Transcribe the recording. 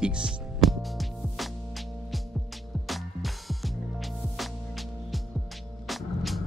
Peace.